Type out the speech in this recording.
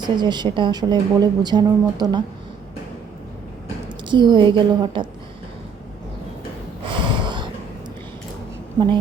যে সেটা আসলে বলে বোঝানোর মতো না। কি হয়ে গেল হঠাৎ, মানে।